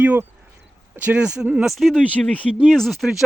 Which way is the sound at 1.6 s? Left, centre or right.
Centre.